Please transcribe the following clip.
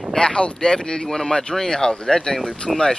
That house definitely one of my dream houses. That thing look too nice.